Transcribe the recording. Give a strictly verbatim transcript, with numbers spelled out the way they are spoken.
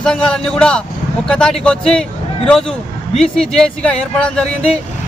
సంఘాలన్నీ కూడా ఒక్కతాటికి వచ్చి ఈరోజు బీసీ జేఏసీగా ఏర్పడడం జరిగింది.